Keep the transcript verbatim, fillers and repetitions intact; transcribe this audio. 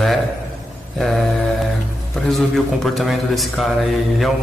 É, é, para resumir o comportamento desse cara aí, ele é um